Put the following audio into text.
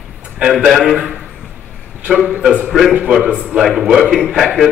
And then took a sprint, what is like a working packet.